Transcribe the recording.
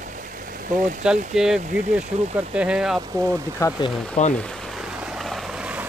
तो चल के वीडियो शुरू करते हैं, आपको दिखाते हैं पानी।